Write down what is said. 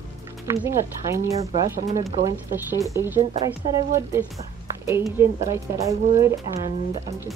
Using a tinier brush, I'm gonna go into the shade Agent that I said I would, this Agent that I said I would, and I'm just